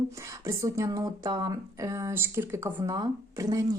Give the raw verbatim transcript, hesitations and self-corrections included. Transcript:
Присутня нота шкірки кавуна, принаймні.